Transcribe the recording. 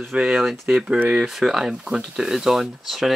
Very early today, but foot I'm going to do is on.